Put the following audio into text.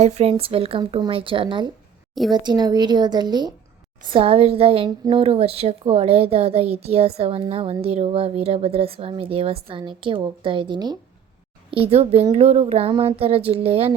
Hi friends, welcome to my channel. ಇವತ್ತಿನ ವಿಡಿಯೋದಲ್ಲಿ 1800 ವರ್ಷಕ್ಕೂ ಹಳೆಯದಾದ ಇತಿಹಾಸವನ್ನು ಹೊಂದಿರುವ ವೀರಭದ್ರಸ್ವಾಮಿ ದೇವಸ್ಥಾನಕ್ಕೆ ಹೋಗ್ತಾ ಇದ್ದೀನಿ. ಇದು ಬೆಂಗಳೂರು ಗ್ರಾಮಾಂತರ ಜಿಲ್ಲೆಯ.